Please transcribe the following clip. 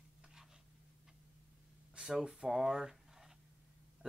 So far,